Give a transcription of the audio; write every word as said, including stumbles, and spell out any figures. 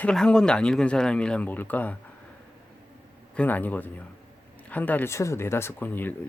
책을 한 권도 안 읽은 사람이란 모를까, 그건 아니거든요. 한 달에 최소 네다섯 권.